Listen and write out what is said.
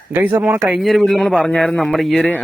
guys, അപ്പോൾ കഴിഞ്ഞൊരു വീട്ടിൽ നമ്മൾ പറഞ്ഞായിരുന്നു നമ്മുടെ ഈ ഒരു